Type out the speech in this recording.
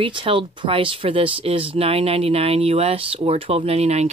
Retail price for this is $9.99 US or $12.99.